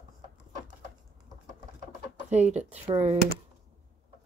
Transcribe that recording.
Feed it through.